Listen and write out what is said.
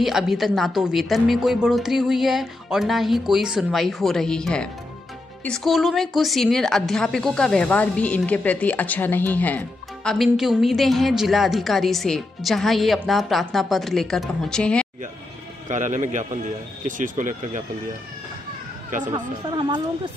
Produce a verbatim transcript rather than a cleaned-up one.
अभी तक ना तो वेतन में कोई बढ़ोतरी हुई है और ना ही कोई सुनवाई हो रही है। स्कूलों में कुछ सीनियर अध्यापकों का व्यवहार भी इनके प्रति अच्छा नहीं है। अब इनकी उम्मीदें हैं जिला अधिकारी से, जहां ये अपना प्रार्थना पत्र लेकर पहुंचे हैं। कार्यालय में ज्ञापन दिया है, किस चीज़ को लेकर ज्ञापन दिया है, क्या समस्या है? सर हमारे लोगों के।